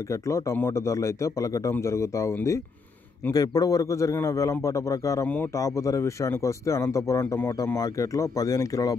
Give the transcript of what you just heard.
మార్కెట్లో టమోటా ధరలు అయితే పలకటం జరుగుతూ ఉంది. ఇంకా ఇప్పటి వరకు జరిగిన వేలంపాట ప్రకారము టాప్ ధర విషయానికి వస్తే అనంతపురం టమోటా మార్కెట్లో 15 కిలోల.